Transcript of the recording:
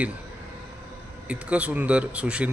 इतकं सुंदर.